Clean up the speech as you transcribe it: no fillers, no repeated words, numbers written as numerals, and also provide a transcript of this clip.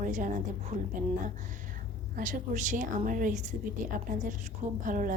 জানাতে ভুলবেন না। আশা করছি আমার রেসিপিটি আপনাদের খুব ভালো লাগবে।